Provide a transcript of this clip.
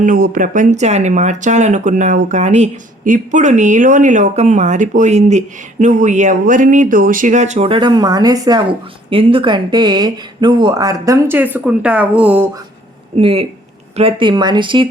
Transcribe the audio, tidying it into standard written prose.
నువ్వు ప్రపంచాన్ని మార్చాలనుకున్నావు, కానీ ఇప్పుడు నీలోని లోకం మారిపోయింది. నువ్వు ఎవరినీ దోషిగా చూడడం మానేశావు. ఎందుకంటే నువ్వు అర్థం చేసుకుంటావు, ప్రతి మనిషి.